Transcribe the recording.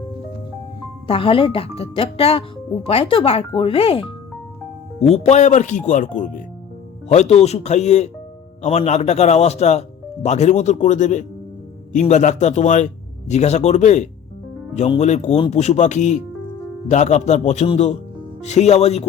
তাহলে ডাক্তার তো একটা উপায় তো বার করবে। উপায় আবার কি আর করবে? হয়তো ওষুধ খাইয়ে আমার নাক ডাকার আওয়াজটা বাঘের মতো করে দেবে, কিংবা ডাক্তার তোমায় জিজ্ঞাসা করবে জঙ্গলের কোন পশু পাখি ডাক আপনার পছন্দ, সেই আওয়াজই।